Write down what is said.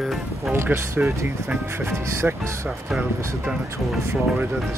August 13th, 1956, after Elvis had done a tour of Florida, the